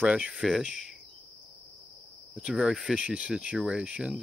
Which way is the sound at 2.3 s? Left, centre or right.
Centre.